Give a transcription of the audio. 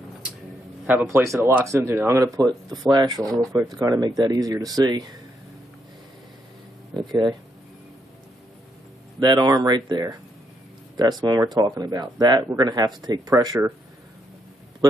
Have a place that it locks into. Now I'm going to put the flash on real quick to kind of make that easier to see. Okay. That arm right there. That's the one we're talking about. That we're going to have to take pressure.